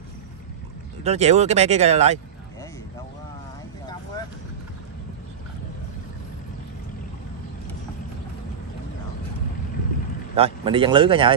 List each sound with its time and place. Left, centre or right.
1.0 s speech: centre
10.3 s speech: centre